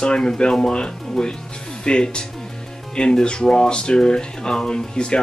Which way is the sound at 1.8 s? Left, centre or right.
Left.